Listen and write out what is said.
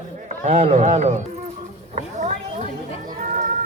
Hello.